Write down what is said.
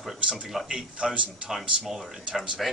Was something like 8,000 times smaller in terms of